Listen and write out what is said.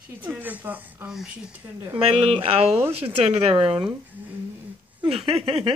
She turned it. She turned it. My little owl, she turned it around.